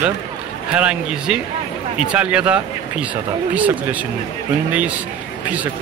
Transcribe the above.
Herhangizi İtalya'da, Pisa'da. Pisa Kulesi'nin önündeyiz. Pisa.